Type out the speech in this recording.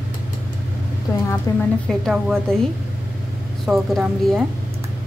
तो यहाँ पे मैंने फेंटा हुआ दही 100 ग्राम लिया है।